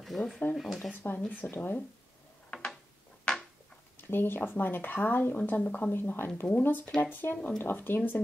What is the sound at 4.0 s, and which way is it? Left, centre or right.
Speech, left.